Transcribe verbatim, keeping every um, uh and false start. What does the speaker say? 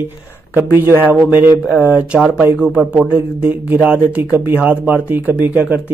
कभी जो है वो मेरे चारपाई के ऊपर पाउडर गिरा देती, कभी हाथ मारती, कभी क्या करती।